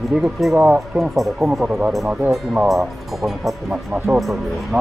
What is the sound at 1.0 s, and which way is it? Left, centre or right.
Speech, centre.